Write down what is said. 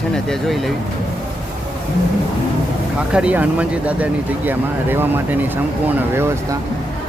છે ને તે જોઈ લેવી. ખાખરિયા હનુમાનજી દાદાની જગ્યામાં રહેવા માટેની સંપૂર્ણ વ્યવસ્થા.